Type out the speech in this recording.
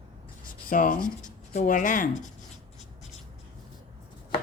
2 ตัวล่าง